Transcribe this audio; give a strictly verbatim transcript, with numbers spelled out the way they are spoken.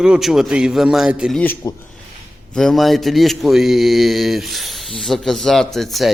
Викручувати, і ви маєте ліжко, ви маєте ліжко і заказати це.